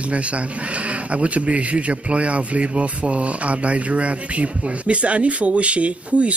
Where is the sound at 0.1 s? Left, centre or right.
Right.